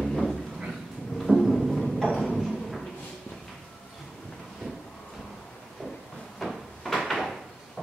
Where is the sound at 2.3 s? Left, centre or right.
Centre.